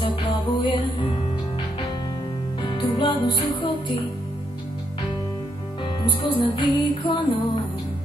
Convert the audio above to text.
Zaplavujem tú vládnu suchoty, úzkosť nad výkonom.